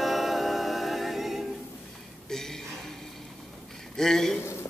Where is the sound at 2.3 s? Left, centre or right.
Centre.